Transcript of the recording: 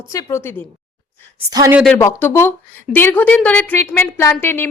হচ্ছে প্রতিদিন। স্থানীয়দের বক্তব্য, দীর্ঘদিন ধরে ট্রিটমেন্ট প্ল্যান্টে।